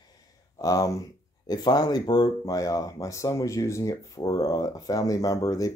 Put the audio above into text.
It finally broke. My son was using it for a family member. They